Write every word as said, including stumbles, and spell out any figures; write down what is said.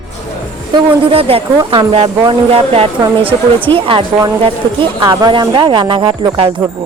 তো বন্ধুরা দেখো, আমরা বনগাঁ প্ল্যাটফর্মে এসে পড়েছি, আর বনগাঁ থেকে আবার আমরা রানাঘাট লোকাল ধরবো।